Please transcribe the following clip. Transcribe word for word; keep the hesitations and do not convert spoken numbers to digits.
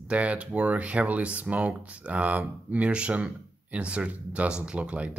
That were heavily smoked. Uh, Meerschaum insert doesn't look like